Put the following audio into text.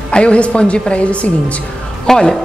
Aí eu respondi para ele o seguinte: olha,